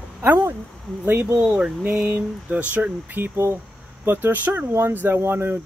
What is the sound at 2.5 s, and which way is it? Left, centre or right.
Speech, right.